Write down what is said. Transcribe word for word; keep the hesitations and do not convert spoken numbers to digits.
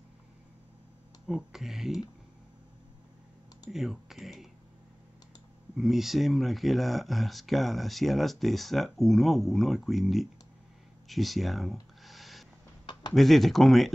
Ok e ok. Mi sembra che la scala sia la stessa, uno a uno, e quindi ci siamo. Vedete come